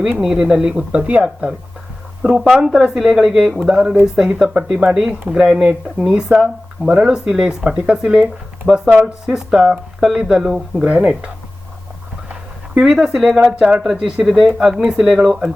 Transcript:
ನೀರಿನಲ್ಲಿ ಉತ್ಪತ್ತಿಯಾಗ್ತವೆ. ರೂಪಾಂತರ ಶಿಲೆಗಳಿಗೆ ಉದಾಹರಣೆ ಸಹಿತ ಪಟ್ಟಿ ಮಾಡಿ. ಗ್ರಾನೈಟ್ ನೀಸಾ, ಮರಳು ಶಿಲೆ ಸ್ಫಟಿಕ ಶಿಲೆ, ಬಸಾಲ್ಟ್ ಸಿಸ್ಟಾ, ಕಲ್ಲಿದ್ದಲು ಗ್ರಾನೈಟ್. ವಿವಿಧ ಶಿಲೆಗಳ ಚಾರ್ಟ್ ರಚಿಸಿದೆ. ಅಗ್ನಿಶಿಲೆಗಳು.